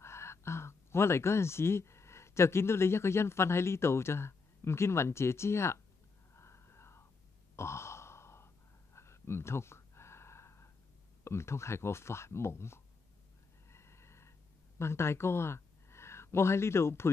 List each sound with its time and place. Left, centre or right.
0.0 s speech: left
6.3 s whispering: left
7.5 s sigh: left
8.9 s gasp: left
11.2 s speech: left
13.7 s snort: left
14.8 s speech: left